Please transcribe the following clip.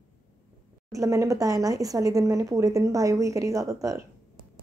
मतलब मैंने बताया ना, इस वाले दिन मैंने पूरे दिन बायो ही करी ज़्यादातर।